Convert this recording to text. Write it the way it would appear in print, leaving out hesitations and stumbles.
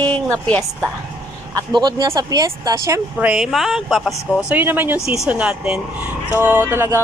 Na piyesta. At bukod nga sa piyesta, syempre, magpapasko. So, yun naman yung season natin. So, talaga.